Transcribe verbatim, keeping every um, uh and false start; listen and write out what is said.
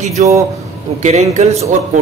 की जो कैरंकल्स और।